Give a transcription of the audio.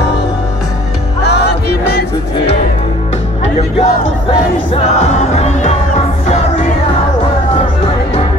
Argumentative, and you got the face on. I'm sorry I was late.